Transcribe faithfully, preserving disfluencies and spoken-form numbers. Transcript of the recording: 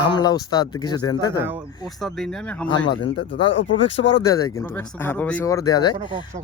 হামলা উস্তাদ কিছু দেন, তাই তো? হ্যাঁ, ওস্তাদ দিই আমি, হামলা হামলা দেন, তাই তো? তা প্রোফেক্স সুপারও দেওয়া যায় কিন্তু। হ্যাঁ, প্রোফেক্স সুপারও দেওয়া যায়। কখনো।